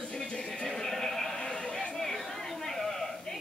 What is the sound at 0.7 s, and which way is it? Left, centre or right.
Horse, centre.